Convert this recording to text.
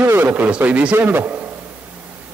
De lo que le estoy diciendo.